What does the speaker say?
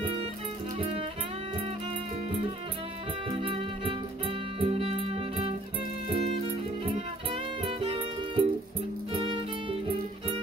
(no speech)